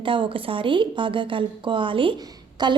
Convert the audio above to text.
ఒకసారి బాగా కలుపుకోవాలి.